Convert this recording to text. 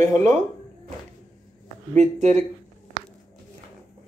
হলো বৃত্তের।